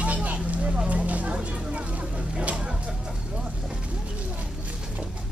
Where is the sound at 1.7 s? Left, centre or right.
Right.